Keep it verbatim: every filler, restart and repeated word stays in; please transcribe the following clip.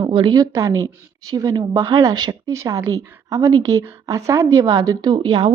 ಒಲಿಯುತ್ತಾನೆ. ಶಿವನು ಬಹಳ ಶಕ್ತಿಶಾಲಿ, ಅವನಿಗೆ ಅಸಾಧ್ಯವಾದದ್ದು ಯಾವುದೂ.